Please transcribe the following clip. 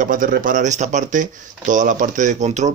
Capaz de reparar esta parte, toda la parte de control.